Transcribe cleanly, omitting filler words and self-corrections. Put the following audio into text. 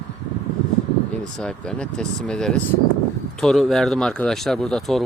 Yeni sahiplerine teslim ederiz. Toru verdim arkadaşlar. Burada tor.